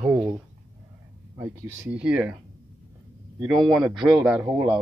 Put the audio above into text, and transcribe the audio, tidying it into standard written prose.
Hole like you see here. You don't want to drill that hole out.